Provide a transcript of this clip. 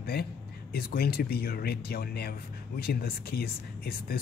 There is going to be your radial nerve, which in this case is this.